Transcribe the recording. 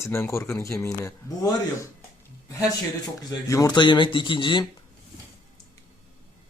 Etinden korkanın kemiğine. Bu var ya, her şeyde çok güzel gidiyor. Yumurta yemekte ikinciyim.